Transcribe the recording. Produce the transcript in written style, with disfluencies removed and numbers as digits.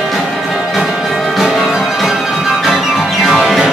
(no speech)